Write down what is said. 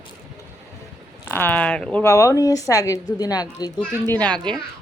আর ওর বাবাও নিয়ে এসছে আগে, দুদিন আগে, 2-3 দিন আগে।